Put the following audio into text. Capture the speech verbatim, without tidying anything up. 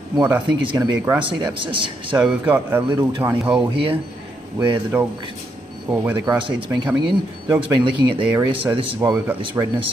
What I think is going to be a grass seed abscess. So we've got a little tiny hole here where the dog, or where the grass seed's been coming in. The dog's been licking at the area, so this is why we've got this redness.